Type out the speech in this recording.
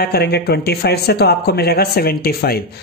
करेंगे 25 से तो आपको मिलेगा 75।